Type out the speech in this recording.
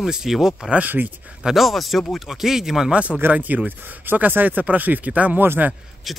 Полностью его прошить. Тогда у вас все будет окей, Диман Масл гарантирует. Что касается прошивки, там можно